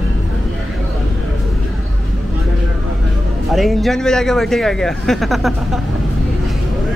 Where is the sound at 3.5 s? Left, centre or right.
Centre.